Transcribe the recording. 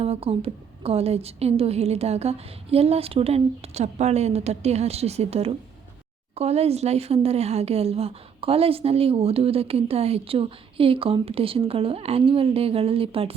College ಎಂದು ಹೇಳಿದಾಗ ಎಲ್ಲ ಸ್ಟೂಡೆಂಟ್ ಚಪ್ಪಾಳೆಯನ್ನು ತಟ್ಟಿ ಹರ್ಷಿಸಿದ್ದರು. ಕಾಲೇಜ್ ಲೈಫ್ ಅಂದರೆ ಹಾಗೆ ಅಲ್ವಾ? ಕಾಲೇಜ್ನಲ್ಲಿ ಓದುವುದಕ್ಕಿಂತ ಹೆಚ್ಚು ಈ ಕಾಂಪಿಟೇಷನ್ಗಳು, ಆ್ಯನ್ಯುವಲ್ ಡೇಗಳಲ್ಲಿ.